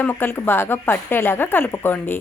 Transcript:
ముక్కలకు బాగా పట్టేలాగా కలుపుకోండి.